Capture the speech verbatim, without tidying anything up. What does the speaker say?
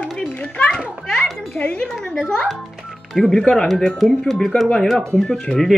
우리 밀가루 먹게? 지금 젤리 먹는 데서? 이거 밀가루 아닌데, 곰표 밀가루가 아니라 곰표 젤리.